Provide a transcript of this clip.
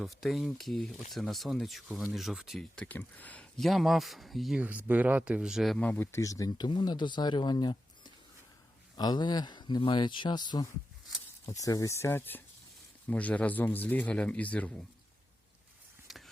Жовтенькі, оце на сонечку вони жовтіють таким. Я мав їх збирати вже, мабуть, тиждень тому на дозарювання, але немає часу. Оце висять, може, разом з лігалем і зірву.